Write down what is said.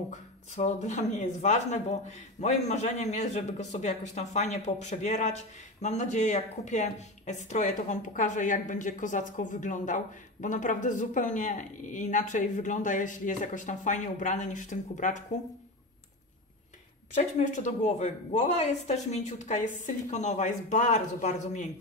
Co dla mnie jest ważne, bo moim marzeniem jest, żeby go sobie jakoś tam fajnie poprzebierać. Mam nadzieję, jak kupię stroje, to Wam pokażę, jak będzie kozacko wyglądał, bo naprawdę zupełnie inaczej wygląda, jeśli jest jakoś tam fajnie ubrany niż w tym kubraczku. Przejdźmy jeszcze do głowy. Głowa jest też mięciutka, jest silikonowa, jest bardzo, bardzo miękka.